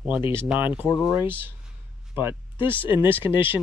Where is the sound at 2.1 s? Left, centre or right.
Right.